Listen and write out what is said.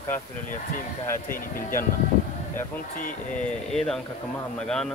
Kaafil alyatiim ka haatayni fi ljanna. Runtii eedanka kama hadnagaana.